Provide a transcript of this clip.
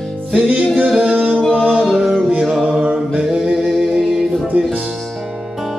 Thicker than water, we are made of this.